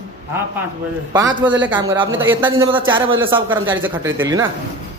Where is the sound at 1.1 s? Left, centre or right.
Centre.